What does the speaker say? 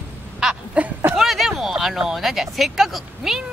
あ、これでもなんじゃ、せっかくみん